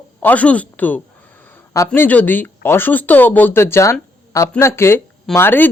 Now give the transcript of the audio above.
অসুস্থ। আপনি যদি অসুস্থ বলতে চান, আপনাকে মারিদ।